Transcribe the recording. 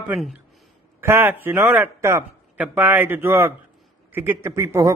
Weapons, cash, and all that stuff to buy the drugs, to get the people hooked.